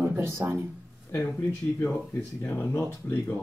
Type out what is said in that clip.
Unor persoane. È un principio che si chiama not play.